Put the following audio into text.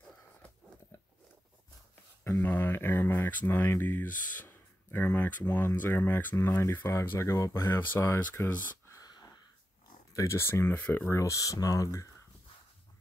And my Air Max 90s, Air Max 1s, Air Max 95s, I go up a half size because they just seem to fit real snug.